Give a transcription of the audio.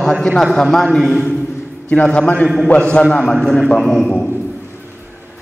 Hakina thamani, kina thamani kubwa sana machoni pa Mungu.